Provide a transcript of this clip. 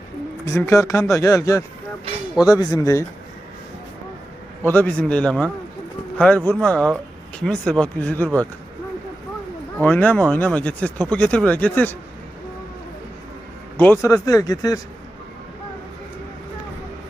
Bizimki arkanda, gel gel. O da bizim değil. O da bizim değil ama. Hayır, vurma. Kiminse bak üzülür bak. Oynama oynama, getir. Topu getir buraya, getir. Gol sırası değil, getir.